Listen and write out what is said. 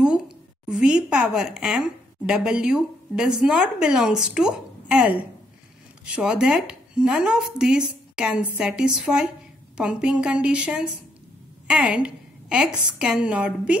U V power m W does not belongs to L. Show that none of these can satisfy pumping conditions and X cannot be